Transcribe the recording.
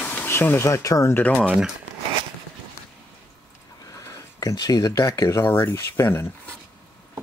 As soon as I turned it on, you can see the deck is already spinning.